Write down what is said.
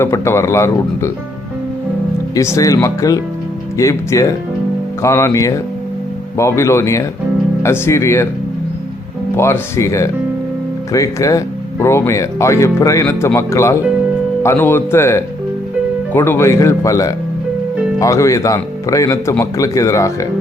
பட்ட வரலாறு உண்டு. இஸ்ரேல் மக்கள் எகிப்தியர், கானானியர், பாபிலோனியர், அசீரியர், பார்சிகர், கிரேக்க, ரோமையர் ஆகிய பிற இனத்து மக்களால் அனுபவித்த கொடுமைகள் பல. ஆகவேதான் பிற இனத்து மக்களுக்கு எதிராக